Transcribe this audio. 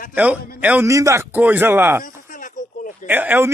É o ninho da coisa lá. É o